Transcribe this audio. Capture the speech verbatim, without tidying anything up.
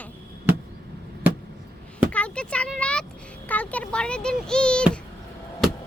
কালকে চাঁদ রাত, কালকের পরের দিন ঈদ।